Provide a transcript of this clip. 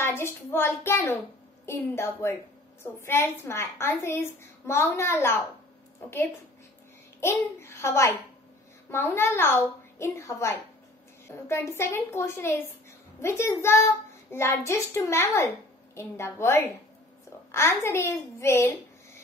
Largest volcano in the world? So friends, my answer is Mauna Loa. Okay, in Hawaii. Mauna Loa in Hawaii. 22nd question is, which is the largest mammal in the world? So answer is whale.